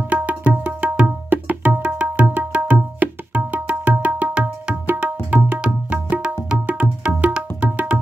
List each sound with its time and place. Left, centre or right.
0.1 s music: centre
5.0 s tabla: centre